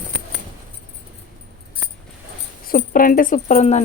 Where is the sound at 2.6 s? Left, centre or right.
Left.